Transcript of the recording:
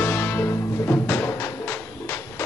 (no speech)